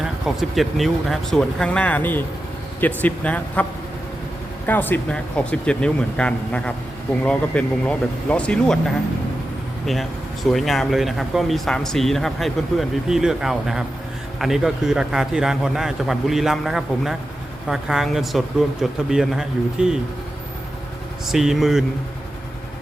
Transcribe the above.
นะฮะขอบ 17 นิ้วนะครับ ส่วนข้างหน้านี่ 70 นะฮะทับ 90 นะฮะขอบ 17 นิ้วเหมือนกันนะครับ วงล้อก็เป็นวงล้อแบบล้อซี่ลวดนะฮะ นี่ฮะสวยงามเลยนะครับ ก็มี 3 สีนะครับ ให้เพื่อนๆพี่ๆเลือกเอานะครับ อันนี้ก็คือราคาที่ร้านฮอนด้าจังหวัดบุรีรัมย์นะครับผมนะ ราคาเงินสดรวมจดทะเบียนนะฮะอยู่ที่ 40,000